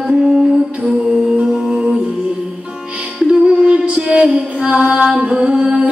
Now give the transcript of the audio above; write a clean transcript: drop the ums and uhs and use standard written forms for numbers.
Gutuie, dulce.